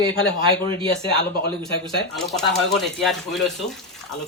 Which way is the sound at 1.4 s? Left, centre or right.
Centre.